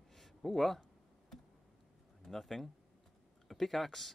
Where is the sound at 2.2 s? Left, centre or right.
Centre.